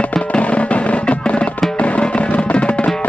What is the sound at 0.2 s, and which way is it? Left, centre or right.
Music, left.